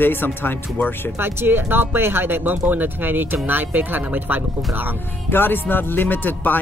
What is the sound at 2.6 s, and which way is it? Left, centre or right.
Speech, right.